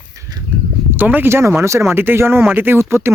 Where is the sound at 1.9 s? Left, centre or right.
Right.